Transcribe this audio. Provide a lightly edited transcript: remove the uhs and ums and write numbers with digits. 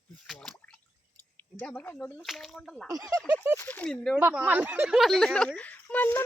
എന്റെ അമ്മക്ക് എന്നോടുള്ള സ്നേഹം കൊണ്ടല്ല, നിന്നോട് മാത്രമുള്ള സ്നേഹമാണ്. മല്ല.